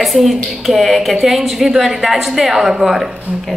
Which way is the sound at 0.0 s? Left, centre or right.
Centre.